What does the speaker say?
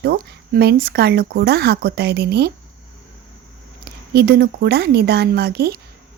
ಮೆಣಸು ಕಾಳನ್ನು ಕೂಡ ಹಾಕೋತಾ ಇದ್ದೀನಿ. ಇದನ್ನು ಕೂಡ ನಿಧಾನವಾಗಿ.